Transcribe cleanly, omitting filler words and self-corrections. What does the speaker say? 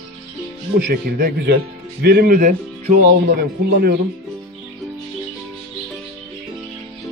Bu şekilde güzel. Verimli de. Çoğu avımda ben kullanıyorum.